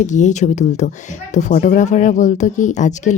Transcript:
গিয়েই ছবি তুলতো। তো ফটোগ্রাফাররা বলতো কি আজকে।